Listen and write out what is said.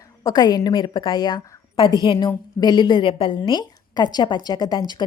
ఒక ఎండుమిరపకాయ, 15 వెల్లుల్లి రెబ్బల్ని కచ్చపచ్చగా దంచుకొని.